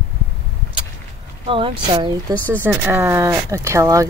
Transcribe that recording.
Oh, I'm sorry. This isn't a Kellogg.